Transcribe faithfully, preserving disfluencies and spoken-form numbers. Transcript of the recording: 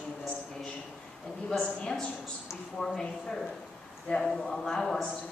Investigation and give us answers before May third that will allow us to